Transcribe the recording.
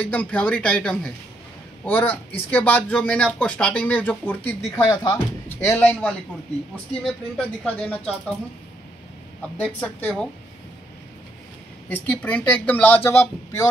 एकदम favourite item है। और इसके बाद जो मैंने आपको स्टार्टिंग में जो कुर्ती दिखाया था, एयरलाइन वाली कुर्ती, उसकी मैं प्रिंटर दिखा देना चाहता हूँ। आप देख सकते हो इसकी प्रिंट एकदम लाजवाब प्योर।